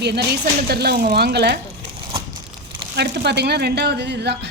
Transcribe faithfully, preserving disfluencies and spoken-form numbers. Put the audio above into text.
என்ன ரீசன்னு தெரில, அவங்க வாங்கலை. அடுத்து பார்த்தீங்கன்னா ரெண்டாவது இது இதுதான்.